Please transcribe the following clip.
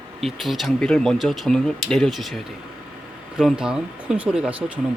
이 두 장비를 먼저 전원을 내려주셔야 돼요. 그런 다음 콘솔에 가서 전원.